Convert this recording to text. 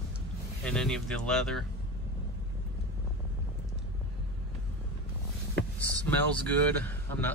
in any of the leather. Smells good. I'm not